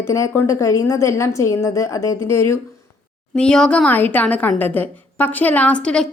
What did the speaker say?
കൊണ്ട് കഴിയുന്നതെല്ലാം ചെയ്യുന്നത് അദ്ദേഹത്തിന്റെ ഒരു നിയോഗമായിട്ടാണ് കണ്ടത്. പക്ഷേ ലാസ്റ്റിലെ